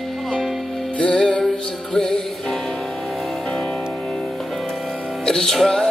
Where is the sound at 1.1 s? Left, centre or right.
Left.